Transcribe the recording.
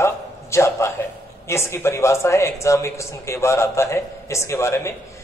जाता है। इसकी परिभाषा है, एग्जाम में क्वेश्चन कई बार आता है इसके बारे में।